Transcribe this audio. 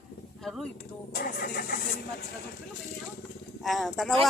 Aroy, Ginoo ko. Thank you very much. Pero Ah, tanawa.